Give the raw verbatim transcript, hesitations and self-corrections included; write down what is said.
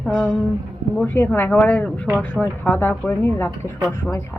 বসি এখন, একেবারে শোয়ার সময় খাওয়া দাওয়া করে নিই, রাত্রে শোয়ার সময়।